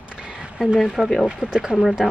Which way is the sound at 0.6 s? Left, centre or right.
Centre.